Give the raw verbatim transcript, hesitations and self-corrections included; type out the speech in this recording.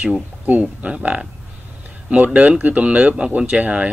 Cube គូបណាបាទ។ Modern គឺទំនើបបងប្អូនចេះហើយ។